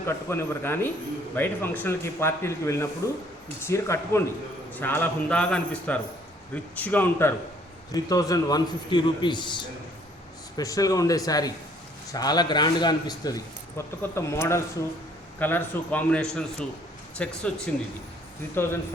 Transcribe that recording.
కట్టుకొనివ్వరు. కానీ బయట ఫంక్షన్లకి, పార్టీలకి వెళ్ళినప్పుడు ఈ చీర కట్టుకోండి, చాలా హుందాగా అనిపిస్తారు, రిచ్గా ఉంటారు. 3150 రూపీస్. స్పెషల్గా ఉండే శారీ, చాలా గ్రాండ్గా అనిపిస్తుంది. కొత్త కొత్త models, colours, combinations, checks వచ్చింది ఇది. 3000.